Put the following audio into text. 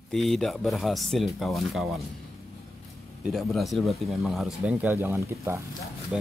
Tidak berhasil kawan-kawan. Tidak berhasil berarti memang harus bengkel, jangan kita.